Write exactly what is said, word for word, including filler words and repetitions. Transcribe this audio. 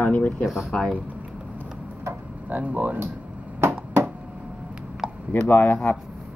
เอานี้ไปเสียบกับไฟ ด้านบน เรียบร้อยแล้วครับ